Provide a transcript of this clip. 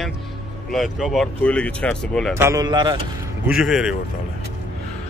Viloyatga borib to'ylarga chiqarsa bo'ladi. Salonlari gujuferi, o'rtoqlar.